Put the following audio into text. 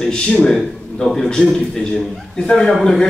Tej siły do pielgrzymki w tej ziemi. Jetzt habe ich noch gute.